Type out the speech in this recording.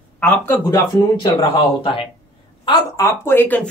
आपका good afternoon चल रहा होता है। अब आपको एक